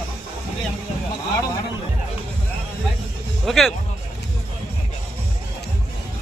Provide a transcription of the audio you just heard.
Okay.